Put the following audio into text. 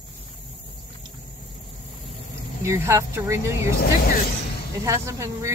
You have to renew your sticker. It hasn't been